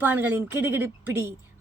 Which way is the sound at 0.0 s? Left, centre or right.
Centre.